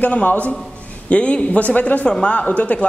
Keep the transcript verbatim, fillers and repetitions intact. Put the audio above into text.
No mouse e aí você vai transformar o teu teclado.